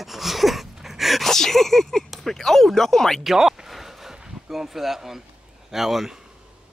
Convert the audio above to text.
Oh no, my God! Going for that one. That one.